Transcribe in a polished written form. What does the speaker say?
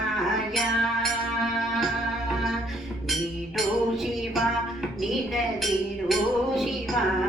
ನೀಡು ಶಿವ, ನೀಡದಿರು ಶಿವ.